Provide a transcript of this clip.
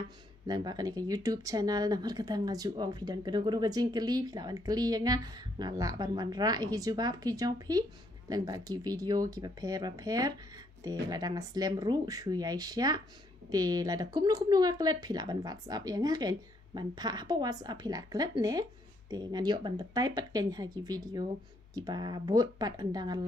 Lyngba kane ka YouTube channel. Namar kata nga ju ong phi don kano kano ka jingkylli phi lah ban kylli ïa nga, nga lah ban wanrah ïa ki jubab ki jong phi lyngba ki video kiba pher bapher. Te lada nga slem ruh shu ïai shah. Te lada kumno kumno nga klet phi lah ban WhatsApp ïa nga kein, ban phah hapoh WhatsApp phi la klet ne. Te ngan ïoh ban batai pat kein ha ki video kiba bud pat ynda nga.